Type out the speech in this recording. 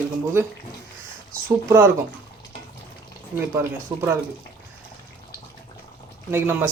இருக்கும்போது சூப்பராக இருக்கும். இங்கே பாருங்கள், சூப்பராக இருக்குது. இன்றைக்கி நம்ம.